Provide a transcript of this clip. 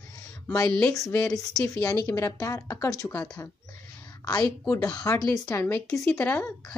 My legs were stiff, यानी कि मेरा पैर अकड़ चुका था। I could hardly stand, मैं किसी तरह।